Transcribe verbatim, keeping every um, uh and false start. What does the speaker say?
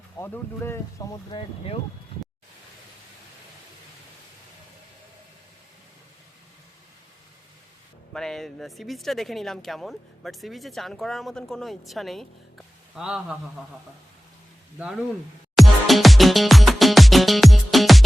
অদূর দূরে সমুদ্রের ঢেউ। মানে সি বিচটা দেখে নিলাম কেমন, বাট সি বিচে চান করার মতন কোনো ইচ্ছা নেই। আ হা হা হা হা, দারুণ।